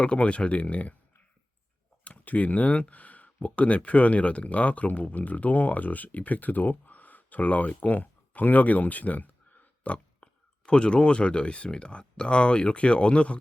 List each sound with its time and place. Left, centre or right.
0.0 s speech: left
2.0 s speech: left
10.2 s a sound: left
10.7 s speech: left